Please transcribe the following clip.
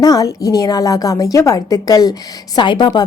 நாள் இனிய நாளாக அமைய வாழ்த்துக்கள். சாய்பாபா.